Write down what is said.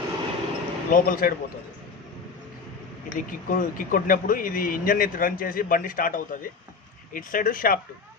లోపల సైడ్ పోతుంది. ఇది కిక్ కొట్టినప్పుడు ఇది ఇంజన్ని రన్ చేసి బండి స్టార్ట్ అవుతుంది. ఇటు సైడ్ షాఫ్ట్.